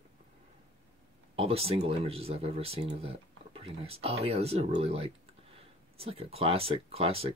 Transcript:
All the single images I've ever seen of that are pretty nice. Oh yeah, this is a really like, it's like a classic, classic.